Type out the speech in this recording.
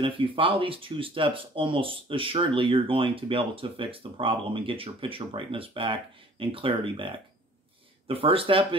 And if you follow these two steps, almost assuredly you're going to be able to fix the problem and get your picture brightness back and clarity back. The first step